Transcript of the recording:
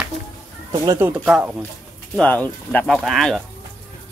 ទុកលើទូទឹកកកនោះ ដាក់បោកអាវ។